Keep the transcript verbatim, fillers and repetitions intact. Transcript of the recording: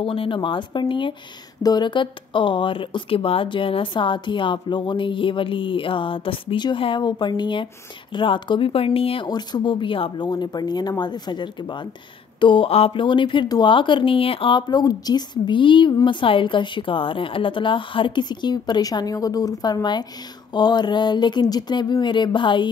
लोगों ने नमाज़ पढ़नी है दो रकत, और उसके बाद जो है ना साथ ही आप लोगों ने ये वाली तस्बीह जो है वो पढ़नी है, रात को भी पढ़नी है और सुबह भी आप लोगों ने पढ़नी है नमाज़ फ़जर के बाद। तो आप लोगों ने फिर दुआ करनी है। आप लोग जिस भी मसाइल का शिकार हैं, अल्लाह ताला हर किसी की परेशानियों को दूर फरमाए। और लेकिन जितने भी मेरे भाई।